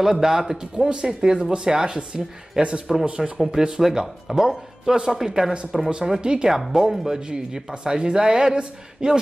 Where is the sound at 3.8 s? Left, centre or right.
Centre.